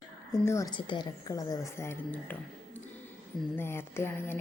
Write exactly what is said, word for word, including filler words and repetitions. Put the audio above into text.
ഇന്ന് കുറച്ച് തിരക്കുള്ള ദിവസമായിരുന്നു കേട്ടോ. ഇന്ന് നേരത്തെയാണ് ഞാൻ.